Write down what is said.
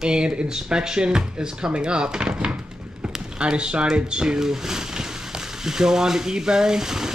And inspection is coming up. I decided to go on to eBay.